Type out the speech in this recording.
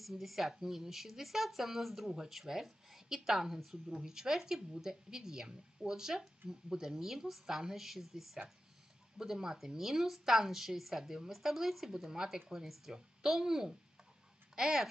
80 мінус 60 – це в нас друга чверть, і тангенс у другій чверті буде від'ємний. Отже, буде мінус тангенс 60. Буде мати мінус, тангенс 60, дивимось таблиці, буде мати корінь з 3. Тому f